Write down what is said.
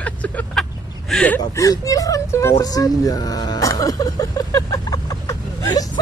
Iya, tapi porsinya.